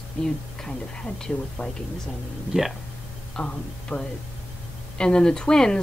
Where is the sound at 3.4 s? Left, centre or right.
Left.